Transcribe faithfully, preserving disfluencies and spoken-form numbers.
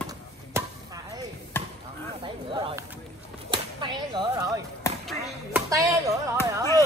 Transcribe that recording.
Đó, té ngửa rồi. Té ngửa rồi. Té ngửa rồi. Ừ.